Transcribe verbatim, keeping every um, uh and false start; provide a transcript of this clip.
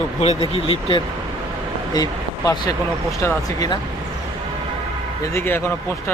ঘুরে দেখি লিফটের এই পাশে কোনো পোস্টার আছে কিনা। এদিকে এখনো পোস্টার।